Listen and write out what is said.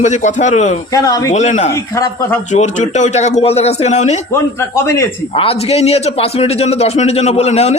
বাজে কথা আর কেন আমি বলে না। কি খারাপ কথা? চোর চুরটা ওই টাকা গোপালদার কাছ থেকে নাওনি? কোনটা কবে নিয়েছি? আজকেই নিয়েছো, 5 মিনিটের জন্য 10 মিনিটের জন্য বলে নেওনি।